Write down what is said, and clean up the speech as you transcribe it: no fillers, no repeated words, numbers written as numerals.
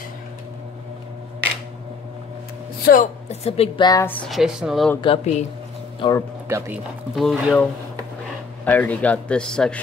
So, it's a big bass chasing a little guppy, or guppy, bluegill. I already got this section.